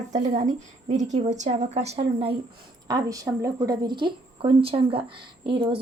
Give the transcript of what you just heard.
వార్తలు కానీ వీరికి వచ్చే అవకాశాలు ఉన్నాయి. ఆ విషయంలో కూడా వీరికి కొంచెంగా ఈరోజు.